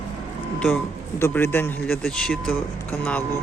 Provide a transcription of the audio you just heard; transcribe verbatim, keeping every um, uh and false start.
Добрий день, глядачі телеканалу.